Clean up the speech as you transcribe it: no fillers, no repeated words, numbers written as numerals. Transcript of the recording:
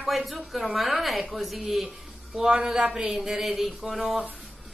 Acqua e zucchero, ma non è così buono da prendere, dicono.